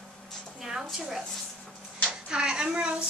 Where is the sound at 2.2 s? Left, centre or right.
Centre.